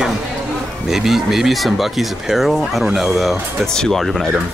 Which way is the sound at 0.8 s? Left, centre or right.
Centre.